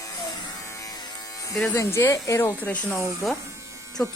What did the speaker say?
Biraz önce Erol tıraşını oldu. Çok